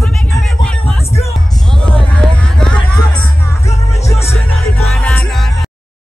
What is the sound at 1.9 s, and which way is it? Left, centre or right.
Music, centre.